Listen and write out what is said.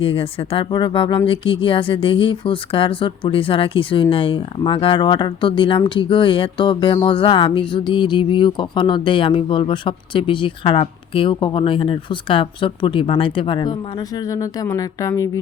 গেছে। তারপরে ভাবলাম যে কি কি আছে দেখি, ফুচকার চটপটি ছাড়া কিছুই নাই। মাগার অর্ডার তো দিলাম ঠিকই, এত বেমজা। আমি যদি রিভিউ কখনো দেই আমি বলবো সবচেয়ে বেশি খারাপ, কেউ কখনো এখানের ফুচকা চটপটি বানাইতে পারে না। মানুষের জন্য তেমন একটা আমি।